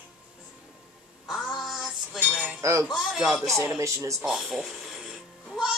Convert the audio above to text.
Ah, Squidward. Oh god, this animation is awful.